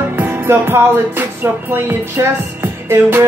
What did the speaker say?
The politics are playing chess, and we're